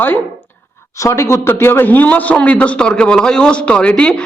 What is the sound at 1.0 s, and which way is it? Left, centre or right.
A man's voice, left.